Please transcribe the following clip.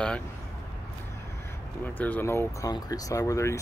Back. Look, there's an old concrete slab where there used